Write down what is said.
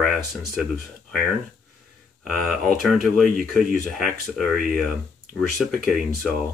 Brass instead of iron. Alternatively, you could use a hacksaw or a reciprocating saw.